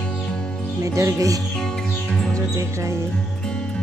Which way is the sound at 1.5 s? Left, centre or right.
Centre.